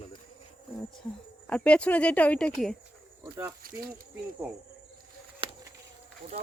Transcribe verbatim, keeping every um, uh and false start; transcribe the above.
আচ্ছা, আর পেছনে যেটা ওইটা কি? ওটা pink ping pong. ওটা।